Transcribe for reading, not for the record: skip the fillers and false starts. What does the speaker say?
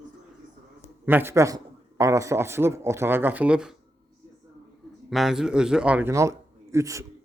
Mətbəx arası açılıb, otağa qatılıb. Mənzil özü orijinal 3.